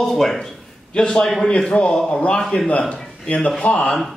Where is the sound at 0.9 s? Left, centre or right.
Centre.